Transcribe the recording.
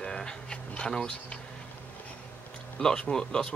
And panels. Lots more